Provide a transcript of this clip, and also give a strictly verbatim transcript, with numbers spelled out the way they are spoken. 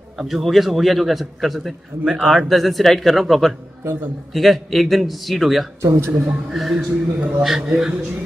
अब जो हो गया सो हो गया, जो कर सक, कर सकते हैं। मैं आठ दस दिन से डाइट कर रहा हूँ प्रॉपर, ठीक है। एक दिन चीट हो गया। चलो चलो।